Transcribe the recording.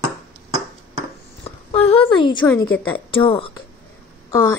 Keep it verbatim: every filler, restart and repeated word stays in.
I heard that you're trying to get that dog. Uh,